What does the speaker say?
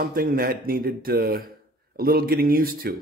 Something that needed a little getting used to.